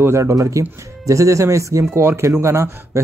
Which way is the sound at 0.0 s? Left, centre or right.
Right.